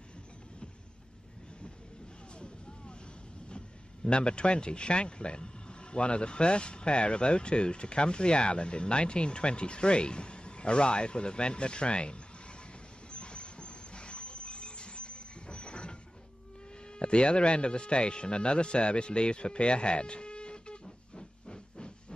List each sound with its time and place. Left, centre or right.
2.3 s vehicle: left
3.4 s a man's voice: left
13.1 s a sound: left
17.0 s a man's voice: left
20.8 s hiss: left